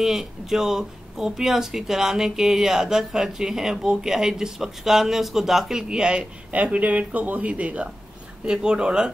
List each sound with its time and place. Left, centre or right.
0.0 s speech: centre
6.5 s speech: right